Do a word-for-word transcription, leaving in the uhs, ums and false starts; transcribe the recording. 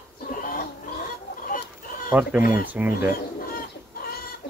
Foarte mulțumit de.